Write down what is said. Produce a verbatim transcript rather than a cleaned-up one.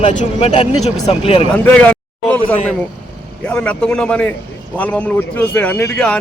చూపించమంటే అన్ని చూపిస్తాం క్లియర్గా. అంతేగాని సార్, మేము ఏదో మెత్తగున్నామని వాళ్ళు మమ్మల్ని వచ్చి వస్తే అన్నిటికీ.